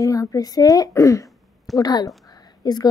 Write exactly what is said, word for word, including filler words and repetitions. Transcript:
यहाँ पे से उठा लो इस।